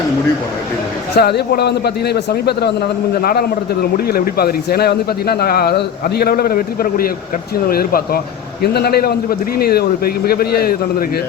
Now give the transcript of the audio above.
முடிவு பண்ணுறோம் எப்படி முடிவு. சார், அதே போல் வந்து பார்த்தீங்கன்னா இப்போ சமீபத்தில் வந்து நடந்து முடிஞ்ச நாடாளுமன்ற தேர்தல் முடிவுகள் எப்படி பார்க்குறீங்க சார்? ஏன்னா வந்து பார்த்தீங்கன்னா நான் அதாவது அதிக அளவில் வெற்றி பெறக்கூடிய கட்சி நம்ம எதிர்பார்த்தோம். இந்த நிலையில் வந்து இப்போ திடீர்னு ஒரு மிகப்பெரிய இது நடந்திருக்கு.